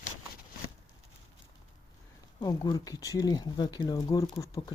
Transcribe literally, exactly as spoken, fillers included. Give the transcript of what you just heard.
Ogórki chili, dwa kilo ogórków.